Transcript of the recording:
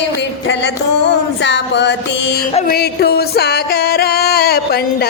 विठ्ठल तुमचा पती. विठू सागर.